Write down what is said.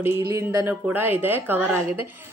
ಇಲ್ಲಿಂದನೂ ಕೂಡ ಇದೆ, ಕವರ್ ಆಗಿದೆ.